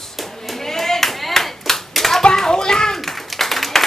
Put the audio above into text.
Trabaho lang!